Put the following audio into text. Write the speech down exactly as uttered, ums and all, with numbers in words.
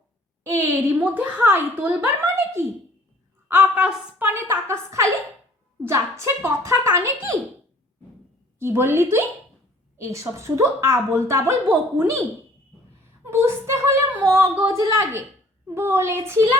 এরই মধ্যে হাই তোলবার মানে কি? আকাশ পানে তাকাশ খালি, যাচ্ছে কথা কানে কি? কি বললি তুই? এসব শুধু আবল তাবল বকুনি। বুঝতে হলে মগজ লাগে, বলেছিলাম।